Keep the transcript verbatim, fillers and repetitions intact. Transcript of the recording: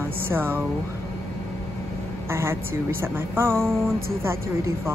So I had to reset my phone to factory default.